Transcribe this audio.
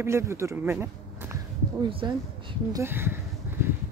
Bir durum beni. O yüzden şimdi.